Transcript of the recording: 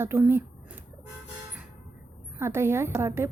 तुम्ही. आता ह्या पराठे.